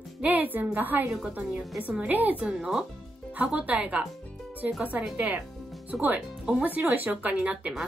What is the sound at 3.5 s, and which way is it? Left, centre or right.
Speech, right.